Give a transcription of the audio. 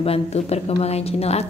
Bantu perkembangan channel aku.